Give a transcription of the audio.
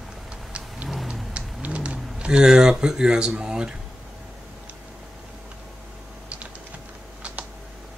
Yeah, I'll put you as a mod.